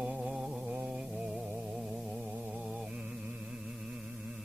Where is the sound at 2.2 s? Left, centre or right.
Centre.